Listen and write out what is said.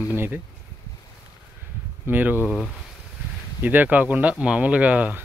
Company ఇది. మీరు ఇదే కాకుండా మామూలుగా.